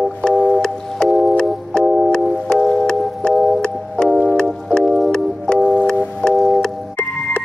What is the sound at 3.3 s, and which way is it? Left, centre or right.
Music, centre.